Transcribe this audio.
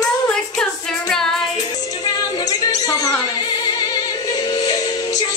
Roller coaster ride. Around the river. Pocahontas.